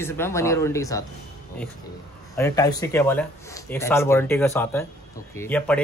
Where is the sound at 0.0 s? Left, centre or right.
Centre.